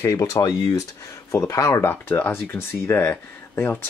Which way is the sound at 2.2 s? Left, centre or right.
Left.